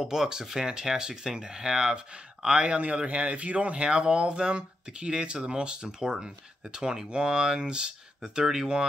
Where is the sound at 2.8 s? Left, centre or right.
Right.